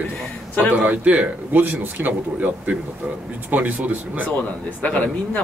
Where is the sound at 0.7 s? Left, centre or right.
Right.